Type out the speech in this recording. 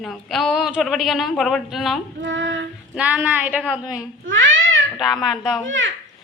ও ছোট বাটি কেন, বড় বাটিটা নাও। না না না, এটা খাও তুমি। ওটা আমার, দাও।